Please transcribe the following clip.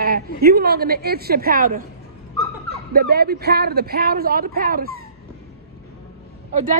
You belong in the itching powder. The baby powder, the powders, all the powders. Oh, that's.